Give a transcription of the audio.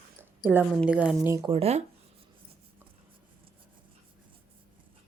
ఇలా ముందుగా అన్నీ కూడా.